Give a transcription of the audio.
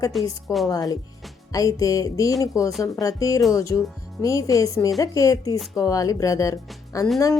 తీసుకోవాలి. అయితే దీనికోసం ప్రతిరోజు మీ ఫేస్ మీద కేర్ తీసుకోవాలి బ్రదర్. అందంగా.